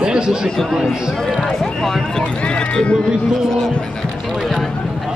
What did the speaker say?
There's a surprise. It will be 4.